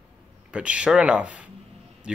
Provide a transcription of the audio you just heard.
But sure enough, you